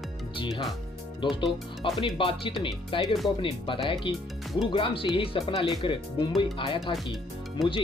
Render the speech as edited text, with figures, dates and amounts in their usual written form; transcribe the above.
जी हाँ दोस्तों, अपनी बातचीत में टाइगर पॉप ने बताया कि गुरुग्राम से यही सपना लेकर मुंबई आया था कि मुझे।